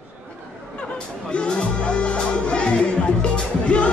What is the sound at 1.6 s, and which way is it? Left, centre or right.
Music, left.